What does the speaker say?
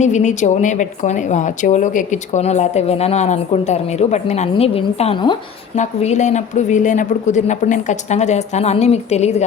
విని చెవునే పెట్టుకొని చెవులోకి ఎక్కించుకోను లేకపోతే వినను అని అనుకుంటారు మీరు. బట్ నేను అన్నీ వింటాను. నాకు వీలైనప్పుడు కుదిరినప్పుడు నేను ఖచ్చితంగా చేస్తాను. అన్నీ మీకు తెలియదు.